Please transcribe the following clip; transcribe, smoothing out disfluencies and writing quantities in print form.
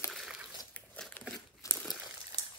(no speech)